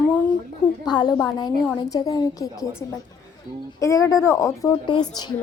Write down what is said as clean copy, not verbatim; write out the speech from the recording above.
এমন খুব ভালো বানায়নি, অনেক জায়গায় আমি কেক খেয়েছি, বাট এই জায়গাটারও অত টেস্ট ছিল।